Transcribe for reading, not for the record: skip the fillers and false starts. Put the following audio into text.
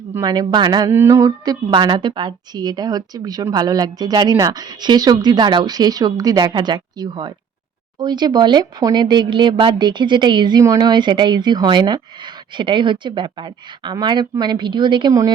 মানে বানাতে পারছি, এটা হচ্ছে ভীষণ ভালো লাগছে। জানি না শেষ অবধি, দাঁড়াও শেষ অবধি দেখা যাক কী হয়। ওই যে বলে ফোনে দেখলে বা দেখে যেটা ইজি মনে হয় সেটা ইজি হয় না, সেটাই হচ্ছে ব্যাপার। আমার মানে ভিডিও দেখে মনে।